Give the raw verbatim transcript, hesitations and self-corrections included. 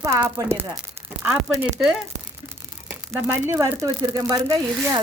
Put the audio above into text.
இப்போ ஆஃப் பண்ணிடுறேன். ஆஃப் பண்ணிவிட்டு இந்த மல்லி வறுத்து வச்சுருக்கேன் பாருங்கள், இதையும்.